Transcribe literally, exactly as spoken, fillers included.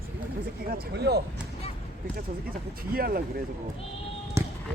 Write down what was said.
저 새끼가 자꾸, 그러니까 저 새끼 자꾸 뒤에 하려고 그래 저거.